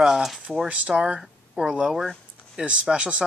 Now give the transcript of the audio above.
4-star or lower is special